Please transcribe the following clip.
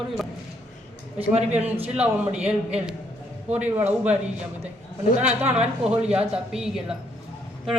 પછી મારી બેન ચિલ્લાવવા મળી, help help. Four વાળા ઊભા રહી ગયા બધા અને ત્રણે ત્રણ આલ્કોહોલિયા હતા, પી ગયેલા. ત્રણે.